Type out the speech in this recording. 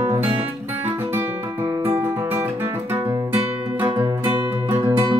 (no speech)